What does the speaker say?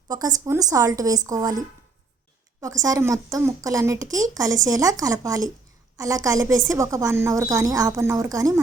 ఒక spoon salt వేసుకోవాలి. ఒకసారి మొత్తం ముక్కలన్నిటికీ కలిసేలా కలపాలి. అలా కలిపేసి ఒక 1 అవర్ కానీ half an hour కానీ.